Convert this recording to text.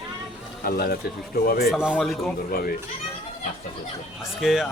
আল্লাহ যাতে সুষ্ঠুভাবে আসসালামু আলাইকুম। সুন্দরভাবে কাজটা শেষ করে। আজকে।